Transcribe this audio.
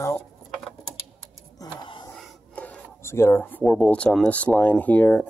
So we got our 4 bolts on this line here,